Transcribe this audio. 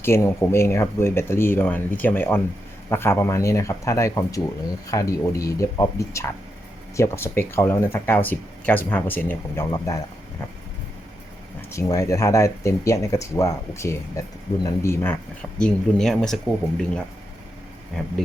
เกณฑ์ของผมเองนะครับโดยแบตเตอรี่ประมาณลิเธียมไอออนราคาประมาณนี้นะครับ ถ้าได้ความจุหรือค่า DOD Depth of Discharge เทียบกับสเปคเขาแล้วนะถ้า 90 95%เนี่ยผมยอมรับได้แล้วนะครับ ทิ้งไว้แต่ถ้าได้เต็มเปี้ยเนี่ยก็ถือว่าโอเคแบตรุ่นนั้นดีมากนะครับ ยิ่งรุ่นนี้เมื่อสักครู่ผมดึงแล้ว นะครับดึง